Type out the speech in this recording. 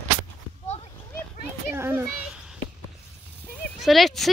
I know. So let's see.